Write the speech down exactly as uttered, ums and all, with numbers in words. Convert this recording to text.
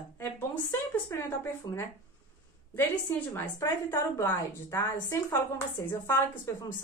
É bom sempre experimentar perfume, né? Delicinha demais. Pra evitar o blind, tá? Eu sempre falo com vocês, eu falo que os perfumes